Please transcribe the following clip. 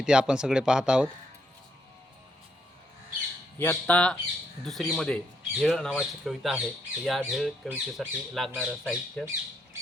ते आपण सगळे पाहत आहोत. इयत्ता दुसरीमध्ये भेळ नावाची कविता आहे. या भेळ कवितेसाठी लागणारं साहित्य.